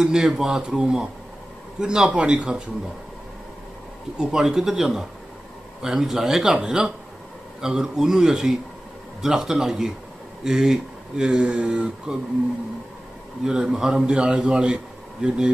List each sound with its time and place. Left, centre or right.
0.0 s speech: centre
4.2 s speech: centre
13.4 s speech: centre